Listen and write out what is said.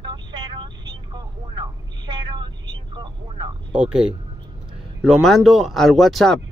051 051. Ok. Lo mando al WhatsApp.